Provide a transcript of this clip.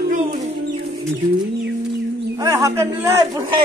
এই half pant দিলে।